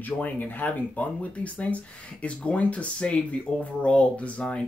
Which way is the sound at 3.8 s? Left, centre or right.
Left.